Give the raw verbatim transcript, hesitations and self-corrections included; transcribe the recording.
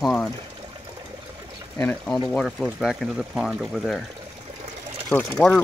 Pond, and it, all the water flows back into the pond over there. So it's water.